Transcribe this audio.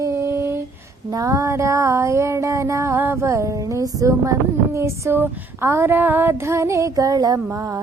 ನಾರಾಯಣನ ವರ್ಣಿಸು ಮನ್ನಿಸು ಆರಾಧನೆಗಳ.